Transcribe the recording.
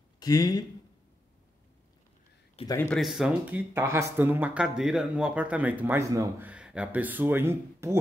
Que dá a impressão que está arrastando uma cadeira no apartamento, mas não. É a pessoa empurra.